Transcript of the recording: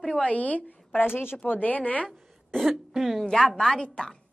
Aí para a gente poder, né, gabaritar.